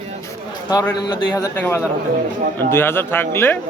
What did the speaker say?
সর্বনিম্ন 2000 টাকা বাজার হতে হবে। 2000 থাকলে।